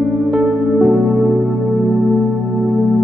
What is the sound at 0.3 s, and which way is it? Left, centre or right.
Music, centre.